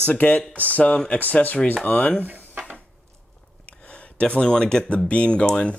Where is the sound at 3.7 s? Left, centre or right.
Left.